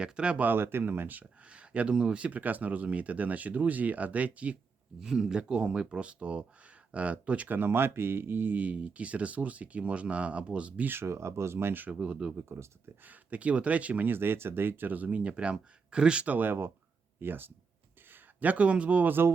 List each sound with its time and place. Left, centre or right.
0.0 s speech: right
0.4 s speech: right
1.2 s speech: right
4.9 s speech: centre; by 7.5 s right
7.5 s speech: right
10.8 s speech: right
11.1 s speech: right
11.9 s speech: right
12.4 s speech: right
13.1 s speech: right
14.1 s speech: right; by 16.2 s centre
16.2 s speech: right
16.5 s speech: right
18.3 s speech: right